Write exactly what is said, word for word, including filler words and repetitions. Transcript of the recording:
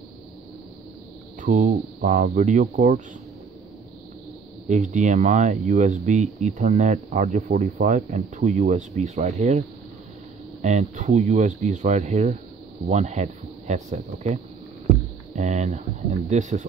Two uh, video cords, H D M I, U S B, Ethernet, R J forty-five, and two U S Bs right here, and two U S Bs right here, one head headset. Okay, and and this is